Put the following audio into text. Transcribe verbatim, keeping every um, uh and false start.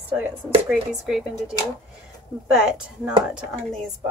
Still got some scrapey scraping to do, but not on these.